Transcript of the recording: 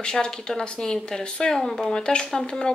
Kosiarki to nas nie interesują, bo my też w tamtym roku.